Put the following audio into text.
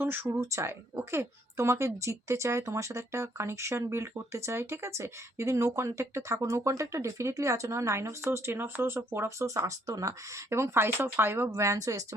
শুরু চায়, ওকে? তোমাকে জিততে চায়, তোমার সাথে একটা কানেকশন বিল্ড করতে চায়, ঠিক আছে? যদি নো কন্ট্যাক্টে থাকো, নো কন্ট্যাক্টে ডেফিনেটলি আছো না, Nine of Swords, Ten of Swords, Four of Swords আসতো না, এবং five of ওয়ান্ডসও এসছে।